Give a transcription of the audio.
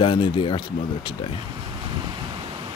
Danu, the Earth Mother, today.